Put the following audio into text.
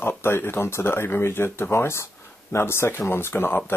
Updated onto the AVerMedia device. Now the second one's going to update.